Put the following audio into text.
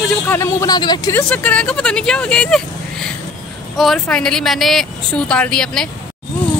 मुझे वो खाना मुंह बना के बैठी थी, उस चक्कर में पता नहीं क्या हो गया इसे। और फाइनली मैंने शू उतार दिए अपने।